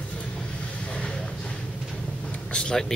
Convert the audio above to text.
Slightly